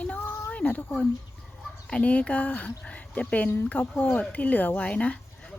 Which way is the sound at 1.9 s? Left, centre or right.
Centre.